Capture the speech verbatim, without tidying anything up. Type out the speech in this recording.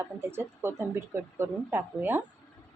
आपण त्याच्यात कोथिंबीर कट करून टाकूया.